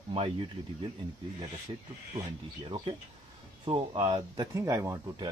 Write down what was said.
My utility will increase, let us say, to 20 here. Okay, so the thing I want to tell